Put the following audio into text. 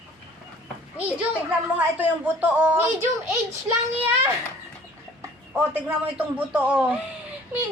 Medium, Tignan mo nga ito yung buto, oh. Medium age lang niya. Oh, tignan mo itong buto, oh.